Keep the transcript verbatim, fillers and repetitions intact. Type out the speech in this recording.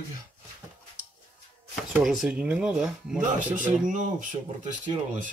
Все уже соединено, да? Можно Да, все соединено, все протестировано.